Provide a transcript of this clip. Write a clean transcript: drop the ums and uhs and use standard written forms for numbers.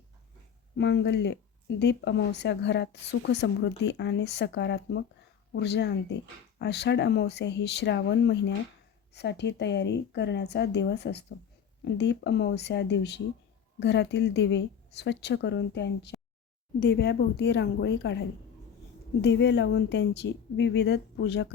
मांगल्य. दीप अमावस्या घरात सुख, समृद्धी आणि सकारात्मक ऊर्जा आणते. आषाढ अमावस्या ही श्रावण महिन्यासाठी तयारी करण्याचा दिवस असतो. दीप अमावस्या दिवशी घरातील दिवे स्वच्छ करून त्यांच्या दिव्याभोवती रांगोळी काढावी. दिवे लावून त्यांची विधिवत पूजा.